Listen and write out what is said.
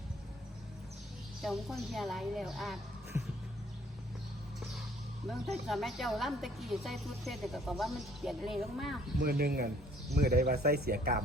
เจ้ามันคนเฮียหลายแล้วอาจ เบิ่งแต่สมัยเจ้าล่ำตะกี้ใส่ชุดเพชรแต่ก็ว่ามันเปลี่ยนเลยลงมา มือหนึงอ่ะมือใดว่าใส่เสียกล้าม